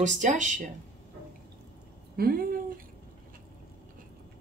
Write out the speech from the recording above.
Хрустящая.